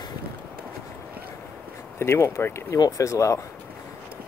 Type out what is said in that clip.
Then you won't break it. You won't fizzle out.